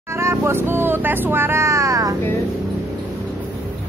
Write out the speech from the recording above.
Suara bosku, tes suara. Oke.